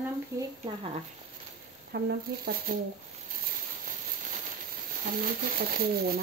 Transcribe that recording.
น้ำพริกนะคะ ทำน้ำพริกปลาทู ทำน้ำพริกปลาทูนะ